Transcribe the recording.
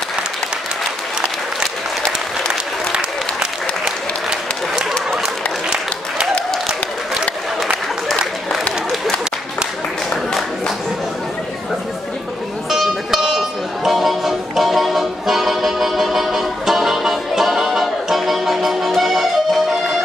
После скрипок особенно хорошо смотрится.